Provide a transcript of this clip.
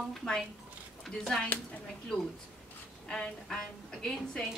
Of my designs and my clothes. And I'm again saying